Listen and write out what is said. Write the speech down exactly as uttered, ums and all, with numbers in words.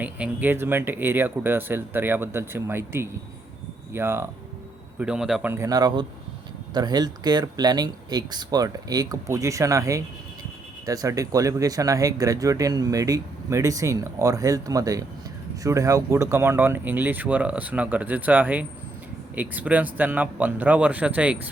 Engagement area कुठे असेल, तर याबद्दलची माहिती या व्हिडिओमध्ये आपण घेणार आहोत. तर health care planning expert एक पोझिशन आहे. त्यासाठी क्वालिफिकेशन आहे graduate in medi medicine or हेल्थमध्ये, should have good command on इंग्लिशवर असणं गरजेचं आहे. एक्सपिरियन्स त्यांना पंधरा वर्षाचा एक्स.